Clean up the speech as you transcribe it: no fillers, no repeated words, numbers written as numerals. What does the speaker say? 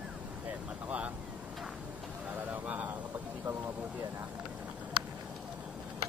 Eh, mata ko ah. Para lang makapag-isipan mo mabuti yan ha.